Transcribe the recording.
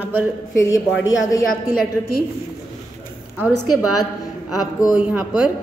पर फिर ये बॉडी आ गई आपकी लेटर की, और उसके बाद आपको यहाँ पर।